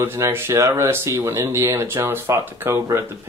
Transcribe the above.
Generic shit. I'd rather see when Indiana Jones fought the Cobra at the